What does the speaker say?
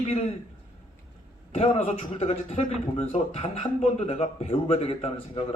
태어나서 죽을 때까지 텔레비를 보면서 단 한 번도 내가 배우가 되겠다는 생각을.